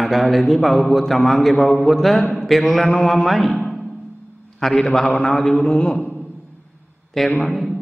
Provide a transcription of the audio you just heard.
කාලෙදී පව් පොත තමන්ගේ පව් පොත පෙරලනවමයි. හරියට භාවනාව දියුණු වුණොත්. තේරුණා නේද?